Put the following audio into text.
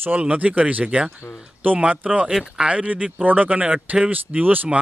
Solve નથી કરી શક્યા. તો માત્ર એક આયુર્વેદિક પ્રોડક્ટ અને 28 દિવસમાં.